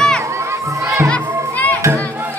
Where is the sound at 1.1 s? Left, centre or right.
Left.